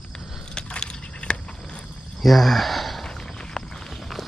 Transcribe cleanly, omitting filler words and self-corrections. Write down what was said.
Ya.